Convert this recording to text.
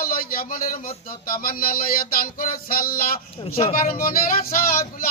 লইয়া মনের মধ্যে তামান্না লইয়া দান করেছে আল্লাহ, সবার মনের আশা।